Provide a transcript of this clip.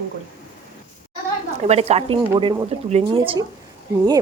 করি। এবারে কাটিং বোর্ডের মধ্যে তুলে নিয়েছি, নিয়ে।